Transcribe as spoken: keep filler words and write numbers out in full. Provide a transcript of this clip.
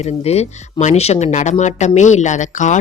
இருந்து மனுஷங்க நடமாட்டமே இல்லாத.